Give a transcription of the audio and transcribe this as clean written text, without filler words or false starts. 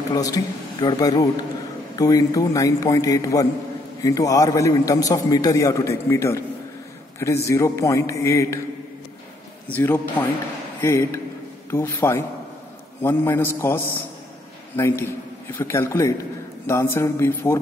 Velocity divided by root 2 into 9.81 into R value in terms of meter you have to take meter, that is 0.825 1 minus cos 90. If you calculate, the answer will be 4.